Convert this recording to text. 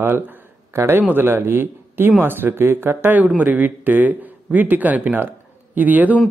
கடை முதலாளி டீ மாஸ்டருக்கு கட்டாய விடுமுறை விட்டு வீட்டுக்கு அனுப்பினார். இது எதுவும்